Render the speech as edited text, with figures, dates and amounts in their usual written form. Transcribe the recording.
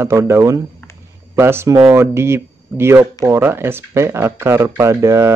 Atau daun. Plasmodiopora sp, akar pada